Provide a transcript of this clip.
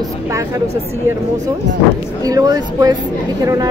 Pájaros así hermosos. Y luego después dijeron,